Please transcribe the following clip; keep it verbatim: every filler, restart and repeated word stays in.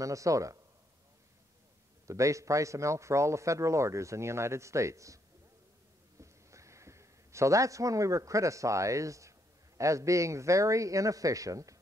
Minnesota. The base price of milk for all the federal orders in the United States. So that's when we were criticized as being very inefficient.